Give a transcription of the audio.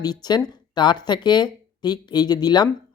দিচ্ছেন তার থেকে ঠিক এই যে দিলাম।